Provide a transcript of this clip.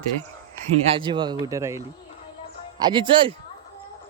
ते आणि आजी बघा कुठे राहिली. आजी चल.